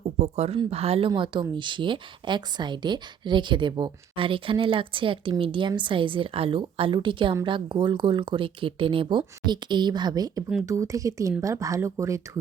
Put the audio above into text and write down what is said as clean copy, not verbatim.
উপকরণ ভালো মতো মিশিয়ে এক সাইডে রেখে দেব। আর এখানে লাগছে একটি মিডিয়াম সাইজের আলু। আলুটিকে আমরা গোল গোল করে কেটে নেব ঠিক এইভাবে এবং 2 থেকে 3 বার ভালো করে ধুয়ে।